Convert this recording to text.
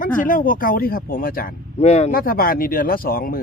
มันสิเร็วกว่าเก่าที่ครับผมอาจารย์ แม่น รัฐบาลนี่เดือนละ2 มื้อ